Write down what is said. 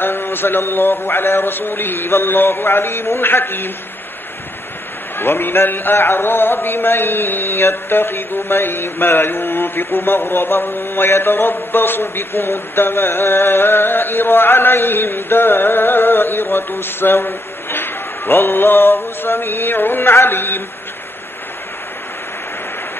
أنزل الله على رسوله والله عليم حكيم. ومن الأعراب من يتخذ ما ينفق مغرما ويتربص بكم الدوائر عليهم دائرة السوء والله سميع عليم.